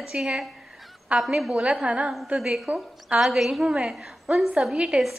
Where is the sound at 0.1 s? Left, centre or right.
Centre.